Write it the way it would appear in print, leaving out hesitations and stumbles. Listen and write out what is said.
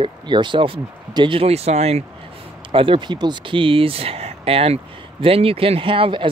Yourself digitally sign other people's keys, and then you can have